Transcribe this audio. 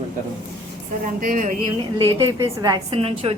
Sir, అంటే evening late అయిపోయి vaccine నుంచి.